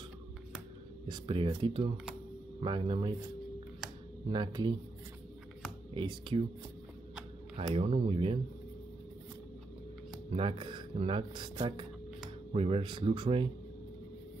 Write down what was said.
Sprigatito, Magnemite, Nacli, Ace Iono, muy bien. Naclstack, Reverse Luxray.